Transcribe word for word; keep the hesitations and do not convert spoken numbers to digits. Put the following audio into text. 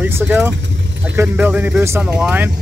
Weeks ago, I couldn't build any boost on the line.